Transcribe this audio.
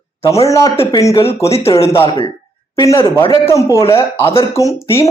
தமிழ்நாட்டு பெண்கள் கொதித்தெழுந்தார்கள். பின்னர் வழக்கம் போல அதற்கும்